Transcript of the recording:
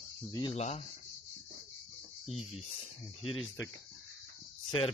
Villa Ivis. And here is the Serbian.